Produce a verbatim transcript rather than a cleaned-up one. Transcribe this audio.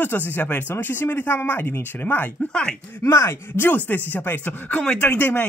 Giusto si sia perso, non ci si meritava mai di vincere, mai, mai, mai. Giusto si sia perso, come dai dei.